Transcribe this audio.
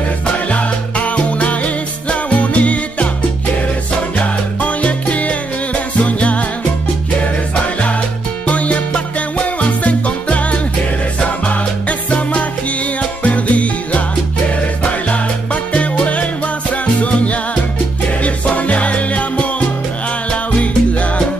A una isla bonita. Oye, quieres soñar. Oye, pa' que vuelvas a encontrar esa magia perdida. Pa' que vuelvas a soñar y ponerle amor a la vida.